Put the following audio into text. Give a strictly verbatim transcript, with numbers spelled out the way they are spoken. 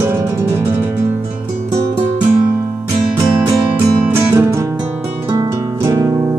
(no speech)